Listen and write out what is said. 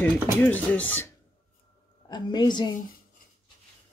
To use this amazing.